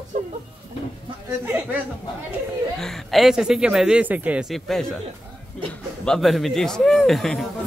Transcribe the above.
Ese sí que me dice que sí pesa. Va a permitir. Sí.